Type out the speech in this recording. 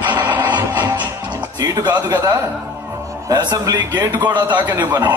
Seat కాదు కదా, assembly gate కూడా తాకనివ్వను.